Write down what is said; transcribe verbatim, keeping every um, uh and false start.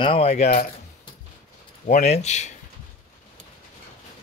Now I got one inch.